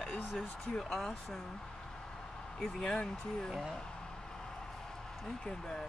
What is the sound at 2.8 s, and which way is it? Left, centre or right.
Speech, left.